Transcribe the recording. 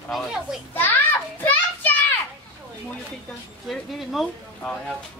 I can't wait. Stop pressure! Move your feet down. David, move. Oh, yeah.